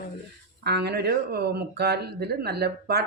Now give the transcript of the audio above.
അങ്ങനെ ഒരു മുക്കാൽ ഇതിൽ നല്ല.